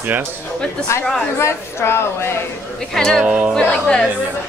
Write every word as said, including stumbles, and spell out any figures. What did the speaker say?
Yes? With the straws. I threw my straw away. We kind of went like this.